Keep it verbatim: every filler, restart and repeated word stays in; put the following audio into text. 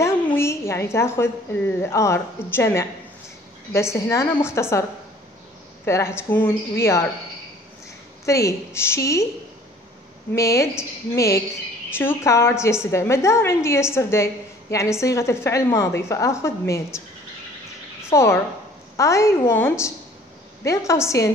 We يعني تاخذ ال are الجمع، بس هنا مختصر فراح تكون we are. three. She made make two cards yesterday. ما دام عندي yesterday يعني صيغة الفعل ماضي، فآخذ made. four. I want بين قوسين.